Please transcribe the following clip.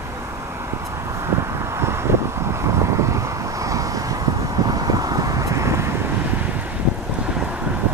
(no speech)